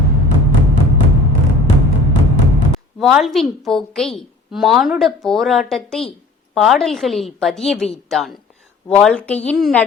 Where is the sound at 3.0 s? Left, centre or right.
Centre.